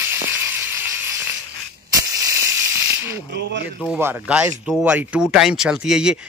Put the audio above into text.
ये दो बार गाइस, दो बारी, 2 टाइम चलती है ये।